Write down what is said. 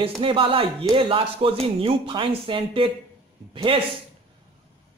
बेचने वाला ये Lux Cozi new fine scented vest।